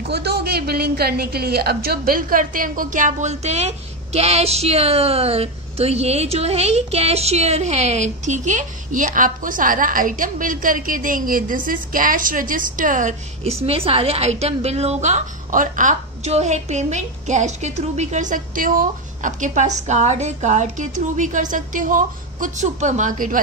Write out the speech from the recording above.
को दोगे बिलिंग करने के लिए। अब जो बिल करते हैं उनको क्या बोलते हैं? कैशियर। तो ये जो है ये कैशियर है, ठीक है। ये आपको सारा आइटम बिल करके देंगे। This is cash register. इसमें सारे आइटम बिल होगा और आप जो है पेमेंट कैश के थ्रू भी कर सकते हो, आपके पास कार्ड है कार्ड के थ्रू भी कर सकते हो, कुछ सुपरमार्केट वाले।